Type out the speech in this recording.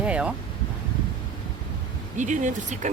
해요. 미르는 저 색깔.